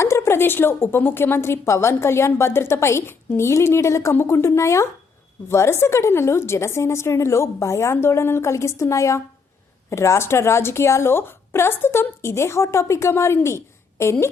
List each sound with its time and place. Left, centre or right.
0.0 s a sound: left
0.3 s a woman's voice: left
5.5 s a woman's voice: left
9.9 s a woman's voice: left
11.1 s a woman's voice: left